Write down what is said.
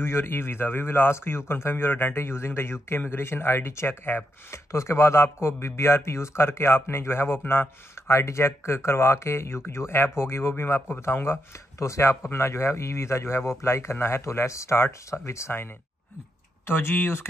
Your e visa. We will ask you confirm your identity using the UK immigration ID check app. तो उसके बाद आपको BRP use करके आपने जो है वो अपना ID check करवा के जो ऐप होगी वो भी मैं आपको बताऊंगा, तो उससे आपको अपना जो है ई वीज़ा जो है वो अप्लाई करना है। तो let's start with sign in. तो जी उसके।